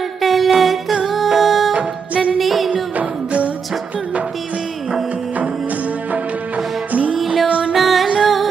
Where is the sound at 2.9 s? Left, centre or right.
Right.